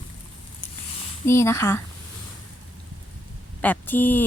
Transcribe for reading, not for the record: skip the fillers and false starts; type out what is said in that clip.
นี่นะคะ แบบที่